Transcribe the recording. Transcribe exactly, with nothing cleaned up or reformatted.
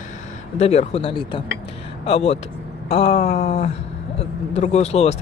Доверху налито. А вот. А другое слово.